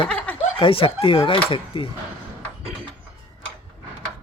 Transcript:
कई शक्ति हो, कई शक्ति।